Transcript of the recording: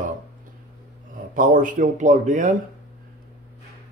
Power's still plugged in.